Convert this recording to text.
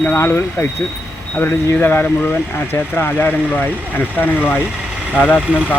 നാളുകൾ കഴിച്ച് അവരുടെ ജീവിതകാലം മുഴുവൻ ആ ക്ഷേത്ര ആചാരങ്ങളുമായി അനുഷ്ഠാനങ്ങളുമായി താതാത്മ്യം.